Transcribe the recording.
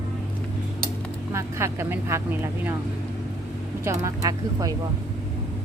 มักคักกับแม่นผักนี่ล่ะพี่น้อง เจ้ามักผักคือข่อยบ่